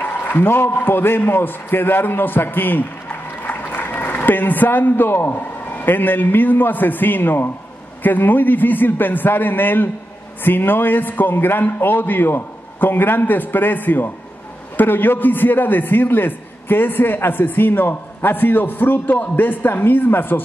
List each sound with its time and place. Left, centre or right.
0.0 s a man's voice: left